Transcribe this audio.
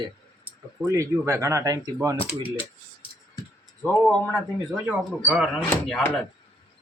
તો ખુલી ગયું ભાઈ, ઘણા ટાઈમથી બંધ હતું એટલે. જોવો હમણાં તમે જોજો આપણું ઘર અંદરની હાલત.